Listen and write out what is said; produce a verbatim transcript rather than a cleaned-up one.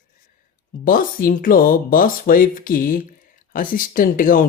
Boss ఇంట్లో boss వైఫ్కి అసిస్టెంట్గా.